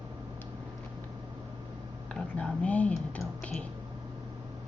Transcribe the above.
그런 다음에 얘네들 오케이.